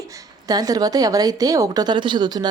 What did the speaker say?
దాని తర్వాత ఎవరైతే ఒకటో తరగతి చదువుతున్నారో.